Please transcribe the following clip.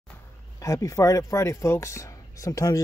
Happy Fired Up Friday, folks. Sometimes you